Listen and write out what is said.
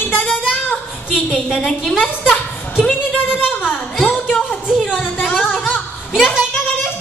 ダダダンを聞いていただきました。君にダダダンは東京初披露だったんですけど、皆さんいかがでし